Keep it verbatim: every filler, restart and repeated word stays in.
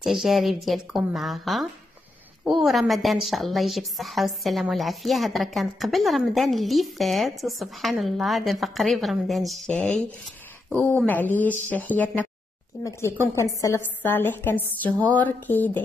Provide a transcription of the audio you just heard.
التجارب ديالكم معها. ورمضان ان شاء الله يجيب الصحة والسلامة والعافية. هذا راه كان قبل رمضان اللي فات، وسبحان الله دابا قريب رمضان الجاي. ومعليش حياتنا كما قلت لكم كان السلف الصالح كان ست شهور كيدعي.